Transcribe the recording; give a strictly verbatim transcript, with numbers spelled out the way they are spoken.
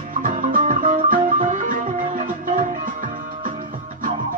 (no speech)